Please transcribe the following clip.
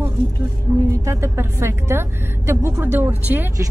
Continuitate perfectă, te bucuri de orice.